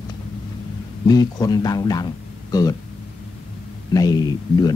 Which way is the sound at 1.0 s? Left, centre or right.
Centre.